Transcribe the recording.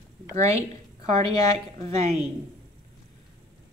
Great cardiac vein.